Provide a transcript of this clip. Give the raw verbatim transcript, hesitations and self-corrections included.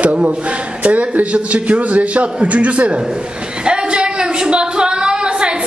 Tamam. Evet, Reşat'ı çekiyoruz. Reşat, üçüncü sene. Evet öğretmenim, şu Batuhan olmasaydı.